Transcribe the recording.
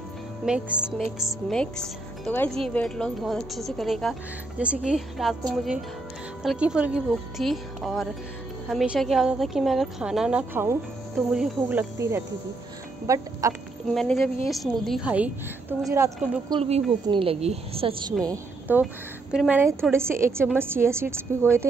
Mix mix mix. तो guys ये weight loss बहुत अच्छे से करेगा। जैसे कि रात को मुझे हल्की फुल्की भूख थी और हमेशा क्या होता था कि मैं अगर खाना ना खाऊं तो मुझे भूख लगती रहती थी, बट अब मैंने जब ये स्मूदी खाई तो मुझे रात को बिल्कुल भी भूख नहीं लगी सच में। तो फिर मैंने थोड़े से एक चम्मच चिया सीड्स भिगोए थे।